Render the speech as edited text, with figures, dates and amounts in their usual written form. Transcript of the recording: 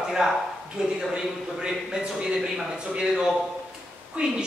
Partirà due dita prima, mezzo piede prima, mezzo piede dopo. Quindi.